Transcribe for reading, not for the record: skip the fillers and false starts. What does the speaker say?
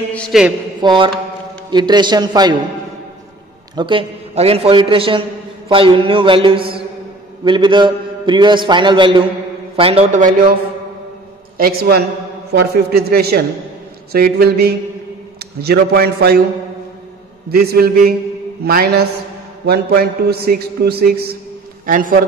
Step for iteration 5. Okay, again for iteration 5, new values will be the previous final value. Find out the value of x1 for fifth iteration. So it will be 0.5, this will be minus 1.2626, and for